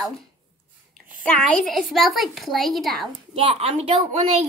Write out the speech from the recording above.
Guys, it smells like Play-Doh. Yeah, and we don't want to